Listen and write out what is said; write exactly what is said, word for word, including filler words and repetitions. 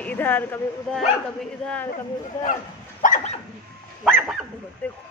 इधर कभी उधर, कभी इधर कभी उधर। देखो देखो।